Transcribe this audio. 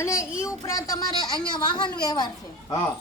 અને એ ઉપરાંત તમારે અહીંયા વાહન વ્યવહાર છે. હા.